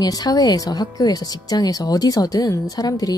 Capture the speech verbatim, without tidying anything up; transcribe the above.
사회에서, 학교에서, 직장에서 어디서든 사람들이.